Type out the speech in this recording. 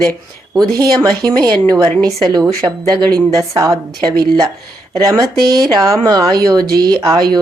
ಉಧಿಯ ಮಹಿಮೆಯನ್ನು ವರ್ಣಿಸಲು ಶಬ್ದಗಳಿಂದ ಸಾಧ್ಯವಿಲ್ಲ. ರಮತೆ ರಾಮ ಆಯೋಜಿ.